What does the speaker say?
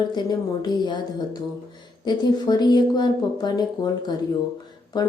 તેને મોઢે યાદ હતો, તેથી ફરી એકવાર પપ્પાને કોલ કર્યો, પણ.